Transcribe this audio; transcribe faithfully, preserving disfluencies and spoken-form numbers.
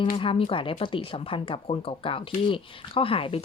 นะคะมีโอกาสได้ปฏิสัมพันธ์กับคนเก่าๆที่เขาหายไป